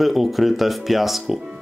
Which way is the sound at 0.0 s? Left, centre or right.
Centre.